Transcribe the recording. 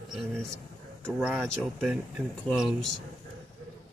And it's garage open and closed.